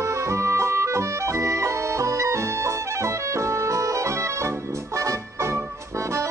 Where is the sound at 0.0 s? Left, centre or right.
Right.